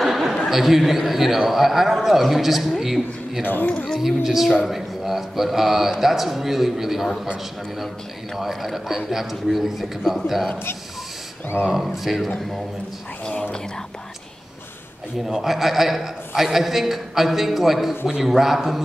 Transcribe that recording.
Like he would be, you know, I don't know. He would just, he would just try to make me laugh. But that's a really, really hard question. I mean, I would have to really think about that favorite moment. I can't get up, honey. You know, I think like when you wrap a